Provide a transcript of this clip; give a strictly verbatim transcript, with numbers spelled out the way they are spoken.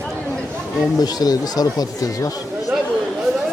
on beş liraya da sarı patates var.